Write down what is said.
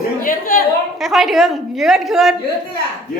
ยืนขึ้น ค่อยๆดึง ยืนขึ้น ยืนสิล่ะ